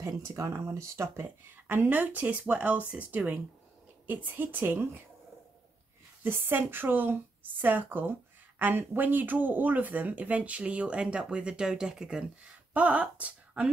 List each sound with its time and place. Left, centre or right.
0.0 s speech: right
6.2 s speech: right; by 12.3 s centre
12.7 s speech: right